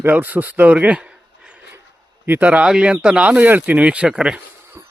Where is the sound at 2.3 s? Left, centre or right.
Right.